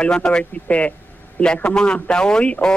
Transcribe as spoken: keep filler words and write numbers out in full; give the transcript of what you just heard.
Evaluando a ver si se si la dejamos hasta hoy o.